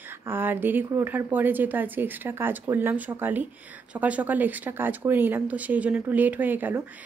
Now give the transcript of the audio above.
আর দেরি করে ওঠার পরে যেহেতু আজকে এক্সট্রা কাজ করলাম, সকাল সকাল এক্সট্রা কাজ করে নিলাম, তো সেই জন্য একটু লেট হয়ে গেল।